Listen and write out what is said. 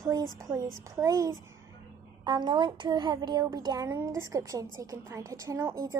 Please, please, please. The link to her video will be down in the description so you can find her channel easily.